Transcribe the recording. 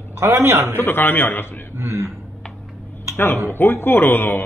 辛みあるね。ちょっと辛みはありますね。うん。なんかこう、ホイコーローの